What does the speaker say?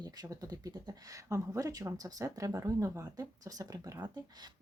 Якщо ви туди підете, вам говорять, що вам це все треба руйнувати, це все прибирати.